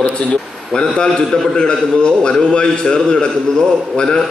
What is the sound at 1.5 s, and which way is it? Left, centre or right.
A man's voice, left.